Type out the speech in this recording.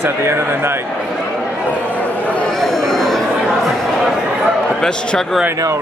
At the end of the night. The best chugger I know